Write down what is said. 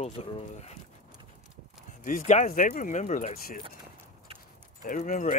That are over there. These guys, they remember that shit. They remember.